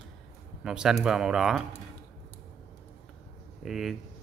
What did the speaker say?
Màu xanh và màu đỏ. Thì